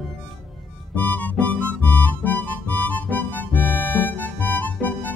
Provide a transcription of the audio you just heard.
(no speech)